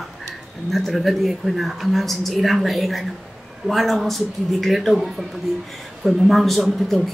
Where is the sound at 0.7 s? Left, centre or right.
Centre.